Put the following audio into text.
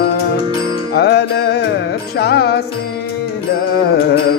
अलक्षासेल.